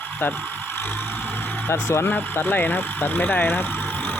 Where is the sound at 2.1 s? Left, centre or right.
Left.